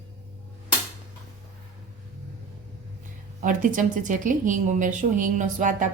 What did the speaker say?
અડધી ચમચી જેટલી હિંગ ઉમેરશું. હિંગનો સ્વાદ.